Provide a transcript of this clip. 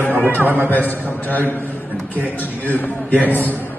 I will try my best to come down and get to you. Yes.